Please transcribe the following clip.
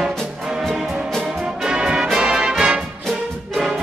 (no speech)